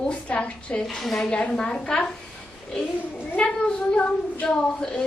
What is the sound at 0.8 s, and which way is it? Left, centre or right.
A woman's voice, centre.